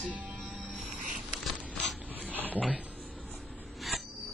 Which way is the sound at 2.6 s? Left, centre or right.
Right.